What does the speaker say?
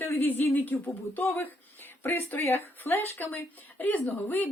Телевізійників, побутових пристроях, флешками різного виду.